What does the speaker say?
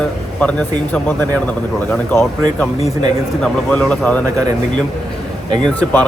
പറഞ്ഞ സെയിം സംഭവം തന്നെയാണ് നടന്നിട്ടുള്ളത്. കാരണം കോർപ്പറേറ്റ് കമ്പനീസിന് അഗൻസ്റ്റ് നമ്മളെ പോലെയുള്ള സാധാരണക്കാർ എന്തെങ്കിലും എഗൻസ്റ്റ്.